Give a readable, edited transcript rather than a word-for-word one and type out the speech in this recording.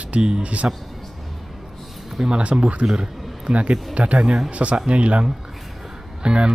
Dihisap, tapi malah sembuh dulur. Penyakit dadanya, sesaknya hilang dengan.